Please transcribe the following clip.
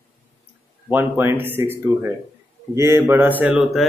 1.62 है। ये बड़ा सेल होता है।